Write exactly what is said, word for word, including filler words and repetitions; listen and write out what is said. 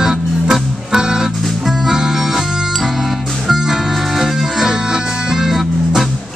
(no speech)